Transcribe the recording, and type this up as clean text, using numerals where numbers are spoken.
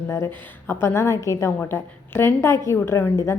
இருந்தார். அப்போ தான் நான் கேட்டேன் உங்கள்கிட்ட, ட்ரெண்டாக்கி விட்ற வேண்டியதான்.